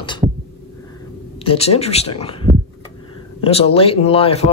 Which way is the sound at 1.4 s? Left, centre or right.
Left.